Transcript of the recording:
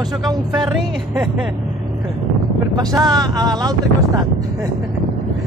Soc a un ferri per passar a l'altre costat.